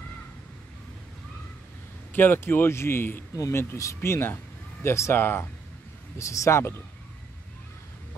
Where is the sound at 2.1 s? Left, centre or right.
Left.